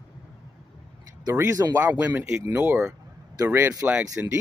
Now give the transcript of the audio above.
The reason why women ignore the red flags in